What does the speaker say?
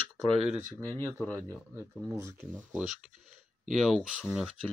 Проверить, у меня нету радио, это музыки на флешке. И AUX у меня в телефоне.